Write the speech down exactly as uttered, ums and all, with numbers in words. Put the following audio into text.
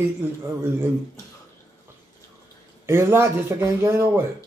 Eat a lot just I can't gain no weight.